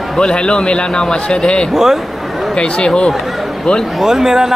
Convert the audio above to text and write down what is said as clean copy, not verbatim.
बोल हेलो, मेरा नाम अरशद है। बोल कैसे हो, बोल। बोल मेरा।